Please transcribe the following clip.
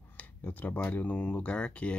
Eu trabalho num lugar que